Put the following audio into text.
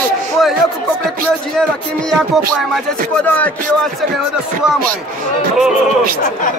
Foi eu que comprei com meu dinheiro aqui, me acompanha. Mas esse cordão aqui eu acho que você ganhou da sua mãe.